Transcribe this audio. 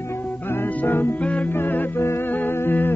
በሰንበር ቅጥር።